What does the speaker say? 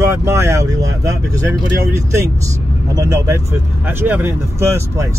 Drive my Audi like that because everybody already thinks I'm a knobhead for actually having it in the first place.